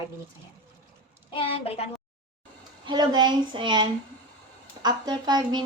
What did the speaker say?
Minutes, ayan. Ayan, balikan mo. Hello guys, ayan. After 5 minutes,